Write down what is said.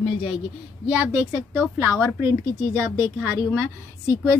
मिल जाएगी। ये आप देख सकते हो फ्लावर प्रिंट की चीज़ आप दिखा रही हूँ मैं, सीक्वेंस।